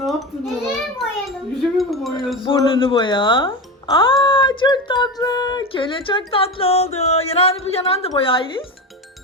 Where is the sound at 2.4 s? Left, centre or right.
Centre.